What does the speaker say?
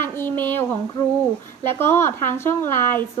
อีเมลของครู และก็ทางช่องไลน์